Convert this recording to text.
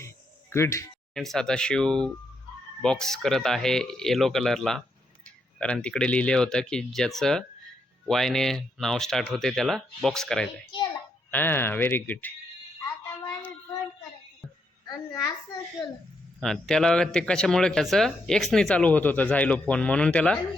Good. Friends, आता Shiv box करत आहे येलो कलरला, कारण तिकडे लिहिले होतं की ज्याचं वायने नाव स्टार्ट होते त्याला बॉक्स करायचं आहे. केलं. हां, व्हेरी गुड. आता मला फोन करायचं आणि असं केलं. हां, त्याला ते कशामुळे त्याचं एक्सने चालू होत होतं झायलो फोन, म्हणून त्याला.